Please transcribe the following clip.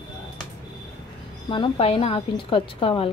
మనం పైన half inch ఖర్చు కావాలి.